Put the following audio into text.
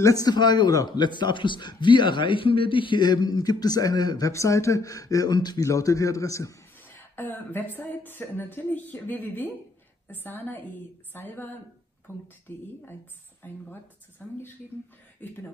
Letzte Frage oder letzter Abschluss. Wie erreichen wir dich? Gibt es eine Webseite und wie lautet die Adresse? Website natürlich www.sanaesalva.de als ein Wort zusammengeschrieben. Ich bin auf